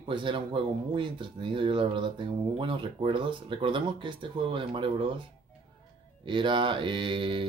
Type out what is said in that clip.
Pues era un juego muy entretenido, yo la verdad tengo muy buenos recuerdos. Recordemos que este juego de Mario Bros. Era